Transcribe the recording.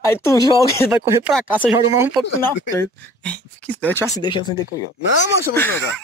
Aí tu joga, ele vai correr pra cá, você joga mais um pouquinho na frente. Fica deixa assim, deixa assim, deixa eu jogo. Não, moço, eu vou jogar.